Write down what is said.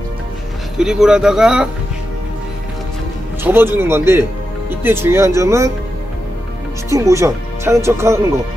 드리블 하다가 접어주는 건데, 이때 중요한 점은 슈팅 모션, 차는 척 하는 거.